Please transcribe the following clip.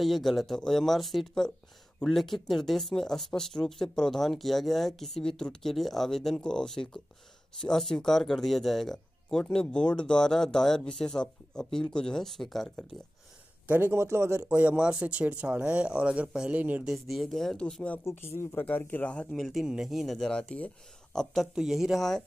ये गलत है। OMR sheet पर उल्लेखित निर्देश में स्पष्ट रूप से प्रावधान किया गया है, किसी भी त्रुटि के लिए आवेदन को अस्वीकार कर दिया जाएगा। कोर्ट ने बोर्ड द्वारा दायर विशेष अपील को जो है स्वीकार कर लिया। कहने का मतलब अगर OMR से छेड़छाड़ है और अगर पहले ही निर्देश दिए गए हैं तो उसमें आपको किसी भी प्रकार की राहत मिलती नहीं नजर आती है। अब तक तो यही रहा है।